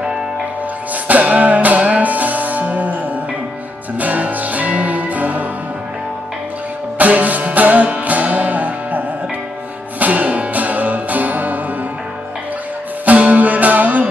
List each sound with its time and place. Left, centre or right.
1.0 s music: right
4.0 s music: right
7.0 s music: right
13.0 s music: right